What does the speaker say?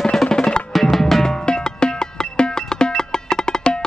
(no speech)